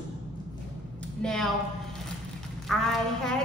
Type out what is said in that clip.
Now, I had